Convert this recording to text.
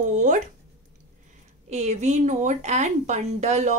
AV node and bundle